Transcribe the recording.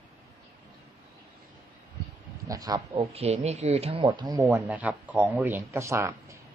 นะครับโอเคนี่คือทั้งหมดทั้งมวลนะครับของเหรียญกระสาบ